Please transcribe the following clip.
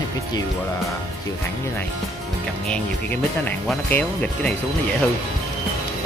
Cái chiều gọi là chiều thẳng như này, mình cầm ngang nhiều khi cái mic nó nặng quá nó kéo nghịch cái này xuống nó dễ hư.